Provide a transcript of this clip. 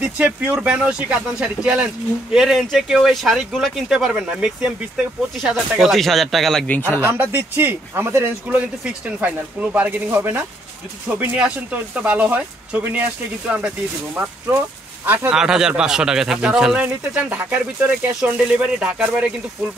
দিচ্ছে পিওর বেনারসি কাতান শাড়ি চ্যালেঞ্জ। এর রেঞ্জে কেউ এই শাড়িগুলো কিনতে পারবেন না, ম্যাক্সিমাম 20 থেকে 25,000 টাকা। 25,000 টাকা লাগবে ইনশাআল্লাহ। আমরা দিচ্ছি, আমাদের রেঞ্জগুলো কিন্তু fixed and final, কোনো বার্গেনিং হবে না। যদি ছবি নিয়ে আসেন তো ভালো হয়, ছবি নিয়ে আসলে কিন্তু আমরা দিয়ে দিব মাত্র 8,500 টাকা থাকবে। যারা অনলাইন নিতে চান ঢাকার ভিতরে cash on delivery, ঢাকার বাইরে কিন্তু ফুল।